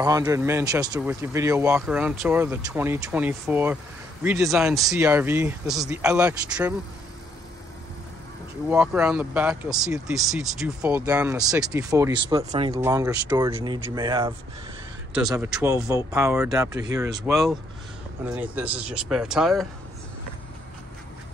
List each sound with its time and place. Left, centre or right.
0.0 s speech: centre
8.6 s speech: centre